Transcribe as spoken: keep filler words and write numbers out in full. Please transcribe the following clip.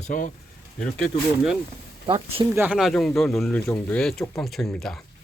이렇게 들어오면 딱 침대 하나 정도 놓는 정도의 쪽방촌입니다.